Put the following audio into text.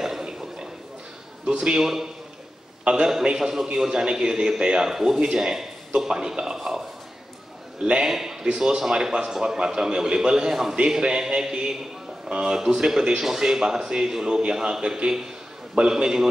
नहीं होते हैं। दूसरी ओर अगर नई फसलों की ओर जाने के लिए तैयार हो भी जाएं तो पानी का अभाव है। लैंड रिसोर्स हमारे पास बहुत मात्रा में अवेलेबल है। हम देख रहे हैं कि दूसरे प्रदेशों से बाहर से जो लोग यहाँ आकर के बल्क में जिन्होंने।